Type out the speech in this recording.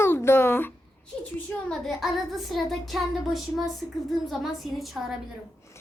Oldu? Hiçbir şey olmadı. Arada sırada kendi başıma sıkıldığım zaman seni çağırabilirim.